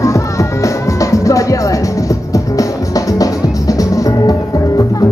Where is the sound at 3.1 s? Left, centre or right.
Left.